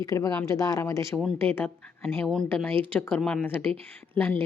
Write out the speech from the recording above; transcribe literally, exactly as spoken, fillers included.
इकडे बघा, आमच्या दारामध्ये असे उंट येतात आणि हे उंट ना एक चक्कर मारण्यासाठी लहान.